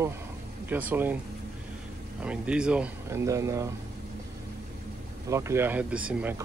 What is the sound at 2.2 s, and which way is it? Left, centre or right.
Speech, centre.